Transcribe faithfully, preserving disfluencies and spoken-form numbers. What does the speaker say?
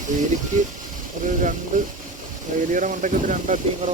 വേലിക്ക് ഒരു രണ്ട് വേലിയുടെ മണ്ടയ്ക്ക് ഒരു രണ്ടട്ടിയും കൂടെ.